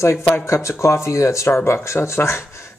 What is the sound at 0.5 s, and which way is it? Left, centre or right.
A man's voice, left.